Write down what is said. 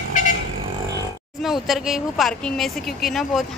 मैं उतर गई हूँ पार्किंग में से, क्योंकि ना बहुत।